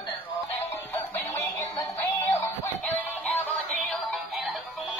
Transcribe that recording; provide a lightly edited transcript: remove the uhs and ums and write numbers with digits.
When we hit the trail, we're telling cowboy tales and a hootin'.